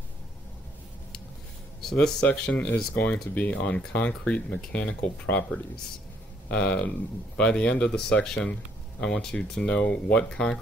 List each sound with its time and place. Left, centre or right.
1.8 s speech: centre
6.5 s speech: centre